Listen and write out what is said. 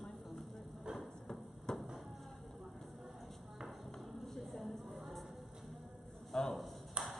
My phone. You should send this picture. Oh.